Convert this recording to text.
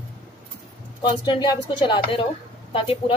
Constantly आप इसको चलाते रहो ताकि पूरा।